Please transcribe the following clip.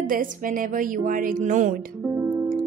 This whenever you are ignored.